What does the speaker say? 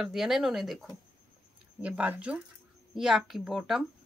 कर दिया ना इन्होंने। देखो ये बाजू, ये आपकी बॉटम।